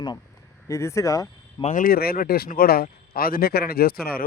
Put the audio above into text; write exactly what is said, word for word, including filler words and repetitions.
ఈ దిశగా Mangalagiri railway station కూడా ఆధునీకరణ చేస్తున్నారు.